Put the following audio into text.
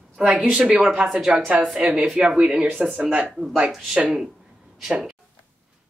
Like, you should be able to pass a drug test, and if you have weed in your system, that, like, shouldn't.